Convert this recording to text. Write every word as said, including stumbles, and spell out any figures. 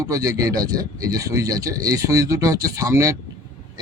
দুটো যে গেট আছে, এই যে সুইচ আছে, এই সুইচ দুটো হচ্ছে সামনের।